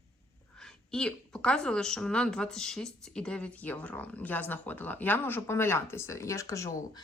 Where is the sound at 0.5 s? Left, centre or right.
Centre.